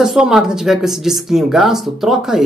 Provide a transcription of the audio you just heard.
Se a sua máquina tiver com esse disquinho gasto, troca ele.